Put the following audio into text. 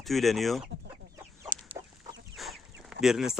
Tüyleniyor. Birinin.